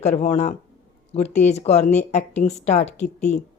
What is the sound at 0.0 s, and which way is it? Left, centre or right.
Speech, left.